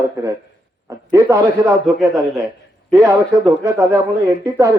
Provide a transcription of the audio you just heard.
आरक्षण आहे आणि तेच आरक्षण आज धोक्यात आलेलं आहे. ते आरक्षण धोक्यात आल्यामुळे एनटीचं आरक्षण.